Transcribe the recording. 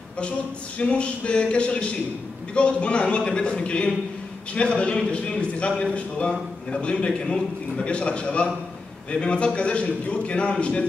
פשוט שימוש בקשר אישי. ביקורת בונה, נו אתם בטח מכירים, שני חברים מתיישבים לשיחת נפש טובה, מדברים בכנות, עם דגש על הקשבה, ובמצב כזה של פגיעות כנה משני